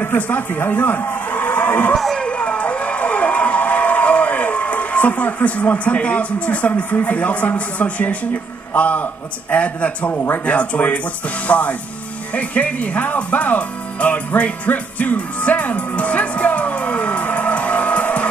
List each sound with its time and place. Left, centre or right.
0.0 s speech: left
2.1 s a sound: left
8.7 s a man's voice: left